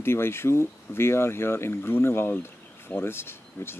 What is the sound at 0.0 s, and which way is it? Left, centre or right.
Speech, left.